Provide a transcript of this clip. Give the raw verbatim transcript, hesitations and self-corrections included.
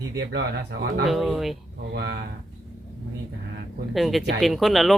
ที่เรียบร้อยเนาะสาวออดเนาะ โดย เพราะว่า มื้อนี้ก็หาคน เพิ่นก็จะเป็นคนอารมณ์